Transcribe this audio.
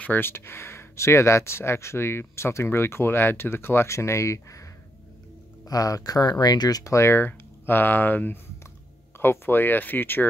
First. So yeah, that's actually something really cool to add to the collection. A current Rangers player, hopefully a future.